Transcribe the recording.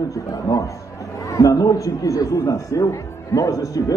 Para nós. Na noite em que Jesus nasceu, nós estivemos.